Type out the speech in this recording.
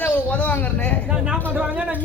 உதவாங்கன்னு. நான் பண்ணுவாங்க. நான்.